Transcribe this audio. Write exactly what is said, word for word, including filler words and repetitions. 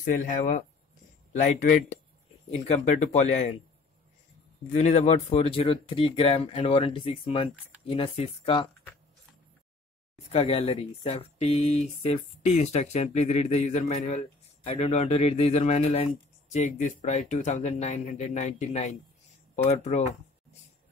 Cell have a lightweight in compared to polyion. This one is about four zero three gram and warranty six months in a Syska Syska gallery. Safety safety instruction. Please read the user manual. I don't want to read the user manual and check this price two thousand nine hundred ninety-nine. Power Pro.